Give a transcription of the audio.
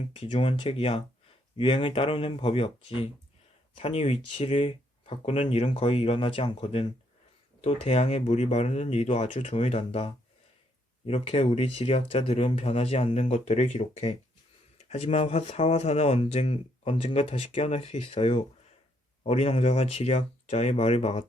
귀중한 책이야. 유행을 따르는 법이 없지. 산이 위치를 바꾸는 일은 거의 일어나지 않거든. 또 대양의 물이 마르는 일도 아주 드물단다. 이렇게 우리 지리학자들은 변하지 않는 것들을 기록해. 하지만 사화산은 언젠가 다시 깨어날 수 있어요. 어린 왕자가 지리학자의 말을 막았다.